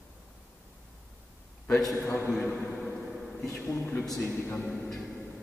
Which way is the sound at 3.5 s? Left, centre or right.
Left.